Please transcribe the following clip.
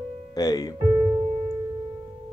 A.